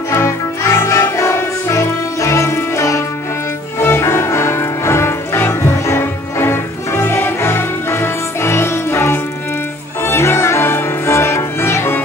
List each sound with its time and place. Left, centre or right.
0.1 s music: left
3.8 s music: left